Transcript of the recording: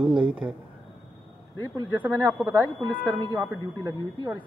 नहीं थे। नहीं, जैसे मैंने आपको बताया कि पुलिसकर्मी की वहाँ पे ड्यूटी लगी हुई थी और।